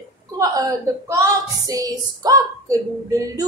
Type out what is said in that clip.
The cock says cock-a-doodle-doo.